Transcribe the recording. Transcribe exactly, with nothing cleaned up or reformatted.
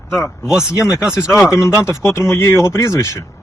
Да. У вас є наказ військового Да. коменданта, в котрому є його прізвище?